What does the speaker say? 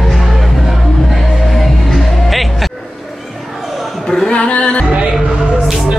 Hey. Hey.